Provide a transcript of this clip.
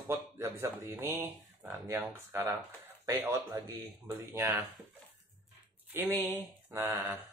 Support ya bisa beli ini. Dan yang sekarang payout lagi belinya ini. Nah,